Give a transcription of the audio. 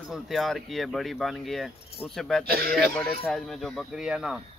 बिल्कुल तैयार की है, बड़ी बन गई है। उससे बेहतर ये है बड़े साइज में जो बकरी है ना।